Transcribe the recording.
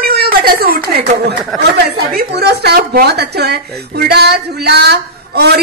नहीं हुई बटे से उठने को। और सभी पूरा स्टाफ बहुत अच्छा है, हुरडा झूला और।